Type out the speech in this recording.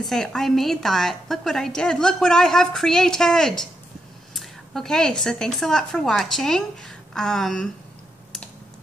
Say, I made that. Look what I did. Look what I have created. Okay, so thanks a lot for watching.